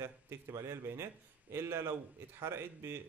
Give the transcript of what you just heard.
تكتب عليها البيانات، الا لو اتحرقت.